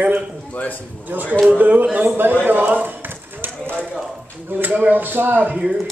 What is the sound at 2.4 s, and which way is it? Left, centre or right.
Clip-clop, right.